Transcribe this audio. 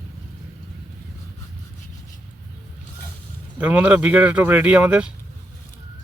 দেখুন বন্ধুরা, ব্রিগেডের টোপ রেডি আমাদের।